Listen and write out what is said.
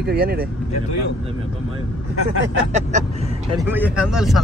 Que viene, iré. ¿Es tuyo? De mi papá Mayo. Venimos llegando al salón.